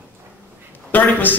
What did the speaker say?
Starting with